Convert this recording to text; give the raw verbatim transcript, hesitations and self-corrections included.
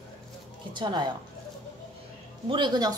괜찮아요. 물에 그냥.